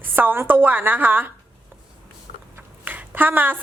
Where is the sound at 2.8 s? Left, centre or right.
Right.